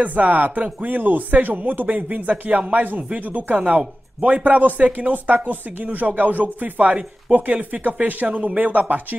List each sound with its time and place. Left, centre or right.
0.0 s speech: right